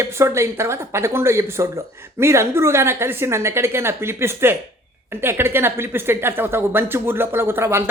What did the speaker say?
ఎపిసోడ్లు అయిన తర్వాత 11వ ఎపిసోడ్లో మీరందరూ గాన కలిసి నన్ను ఎక్కడికైనా పిలిపిస్తే, అంటే ఎక్కడికైనా పిలిపిస్తే అంటే తర్వాత ఒక మంచి ఊరు లోపల ఒక 100.